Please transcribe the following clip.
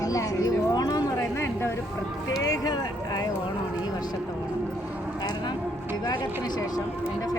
അല്ല, ഈ ഓണം എന്ന് പറയുന്നത് എന്റെ ഒരു പ്രത്യേകത ആയ ഓണമാണ് ഈ വർഷത്തെ ഓണം. കാരണം വിവാഹത്തിന് ശേഷം എന്റെ.